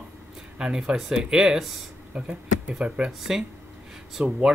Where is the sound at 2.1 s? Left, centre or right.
Right.